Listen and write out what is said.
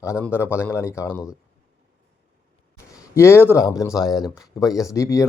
അനന്തര ഫലങ്ങളാണ് ഈ കാണുന്നത്. ഏതൊരു ആംബുലൻസ് ആയാലും ഇപ്പോൾ SDPയുടെ.